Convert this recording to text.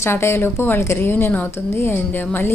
Start అయ్యేలోపు వాళ్ళకి reunion అవుతుంది. అండ్ మళ్ళీ.